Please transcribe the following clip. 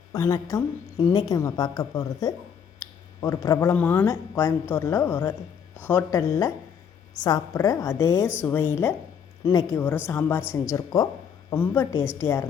வணக்கம். இன்றைக்கி நம்ம பார்க்க போகிறது ஒரு பிரபலமான கோயம்புத்தூரில் ஒரு ஹோட்டலில் சாப்பிட்ற அதே சுவையில் இன்றைக்கி ஒரு சாம்பார் செஞ்சுருக்கோம். ரொம்ப டேஸ்டியாக.